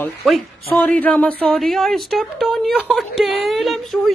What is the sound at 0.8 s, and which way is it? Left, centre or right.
Speech, left.